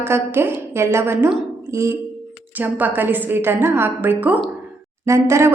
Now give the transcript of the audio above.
ಪಾಕಕ್ಕೆ ಎಲ್ಲವನ್ನು ಈ ಚಂಪಾಕಲಿ ಸ್ವೀಟನ್ನು ಹಾಕಬೇಕು. ನಂತರ.